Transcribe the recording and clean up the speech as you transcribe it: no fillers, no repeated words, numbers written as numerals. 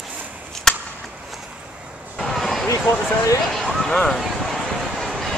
Have you caught the ferry yet? No.